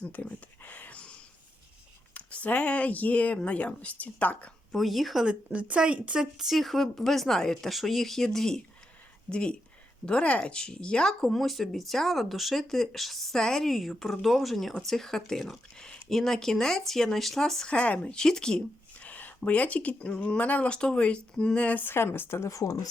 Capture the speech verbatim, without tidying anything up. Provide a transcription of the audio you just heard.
Сантиметри. Все є в наявності. Так, поїхали. Це, це цих ви, ви знаєте, що їх є дві. Дві. До речі, я комусь обіцяла дошити серію продовження оцих хатинок. І на кінець я знайшла схеми, чіткі. Бо я тільки, мене влаштовують не схеми з телефону.